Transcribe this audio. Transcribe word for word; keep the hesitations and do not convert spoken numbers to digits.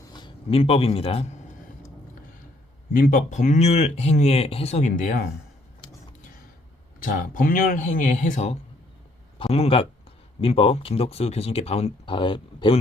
민법입니다. 민법 법률 행위의 해석인데요. 자, 법률 행위의 해석. 박문각 민법 김덕수 교수님께 바운, 바, 배운.